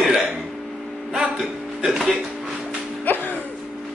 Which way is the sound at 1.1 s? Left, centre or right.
Centre.